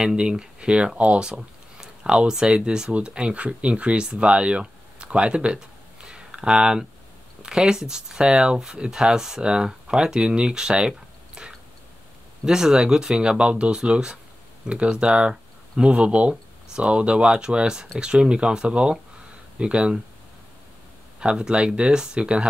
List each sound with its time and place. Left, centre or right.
0.0 s speech: centre
21.2 s speech: centre